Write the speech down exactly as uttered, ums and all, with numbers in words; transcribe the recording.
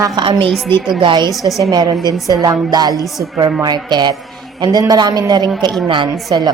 Nakaka-amaze dito, guys, kasi meron din silang Dali Supermarket. And then marami na rin kainan sa loob.